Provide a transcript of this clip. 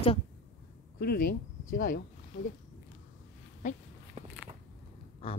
じゃ、くるりん違うよ。おいで。はい。あ。